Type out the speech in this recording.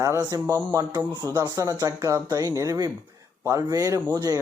நரசிம்மம் மற்றும் சுதர்சன சக்கரத்தை நிறுவி பல்வேறு பூஜைகள்.